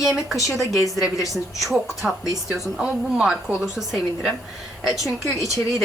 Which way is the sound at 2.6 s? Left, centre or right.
Centre.